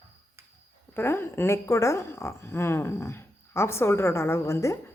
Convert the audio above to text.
அப்புறம் நெக்கோட ஆஃப் ஷோல்டரோட அளவு வந்து.